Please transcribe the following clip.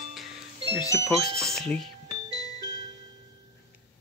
You're supposed to sleep.